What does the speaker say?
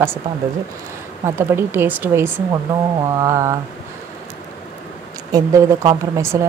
கசப்பாக இருந்தது. மற்றபடி டேஸ்ட் வைஸும் ஒன்றும் எந்த வித காம்ப்ரமைஸும்.